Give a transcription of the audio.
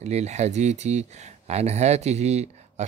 للحديث عن هذه.